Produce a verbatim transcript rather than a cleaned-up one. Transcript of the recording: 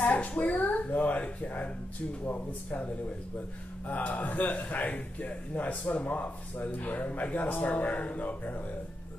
Patch wearer? No, I can't. I'm too well. This pound anyways, but uh, I get you know I sweat them off, so I didn't wear them. I gotta start wearing them though. Apparently, I,